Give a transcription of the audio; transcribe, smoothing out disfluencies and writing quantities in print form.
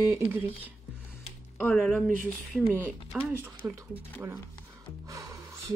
Et gris. Oh là là, mais je suis... Mais... Ah, je trouve pas le trou. Voilà.